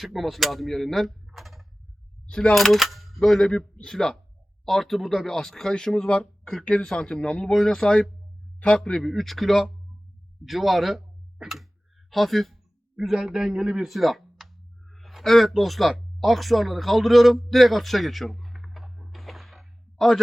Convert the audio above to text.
Çıkmaması lazım yerinden. Silahımız böyle bir silah. Artı burada bir askı kayışımız var. 47 santim namlu boyuna sahip. Takribi 3 kilo civarı. Hafif, güzel, dengeli bir silah. Evet dostlar, aksesuarları kaldırıyorum. Direkt atışa geçiyorum.